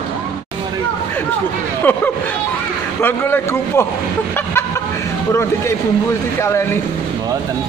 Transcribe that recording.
Bakule gupuh. Urung dikei bumbu dikaleni. Mboten.